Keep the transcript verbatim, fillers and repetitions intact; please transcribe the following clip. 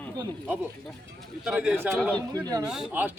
బాబు, ఇతర దేశాల్లో.